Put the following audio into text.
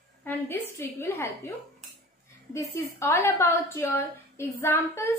And this trick will help you. This is all about your example.